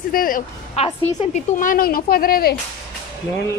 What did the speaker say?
Así sentí tu mano y no fue adrede. No.